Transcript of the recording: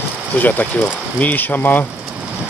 Zuzia takiego misia ma.